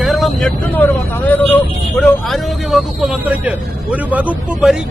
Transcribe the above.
കേരളം ഞെട്ടുന്ന ഒരു വാർത്ത. അതായത് ഒരു ആരോഗ്യ വകുപ്പ് മന്ത്രിക്ക് ഒരു വകുപ്പ്.